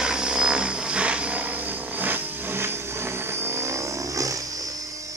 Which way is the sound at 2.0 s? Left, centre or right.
Right.